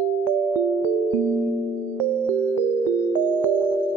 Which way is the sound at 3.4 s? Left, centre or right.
Right.